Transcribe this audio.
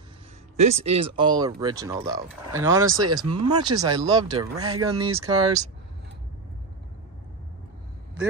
This is all original though. And honestly, as much as I love to rag on these cars,